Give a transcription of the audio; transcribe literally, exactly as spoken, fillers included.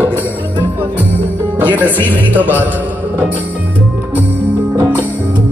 ये नसीब की तो बात।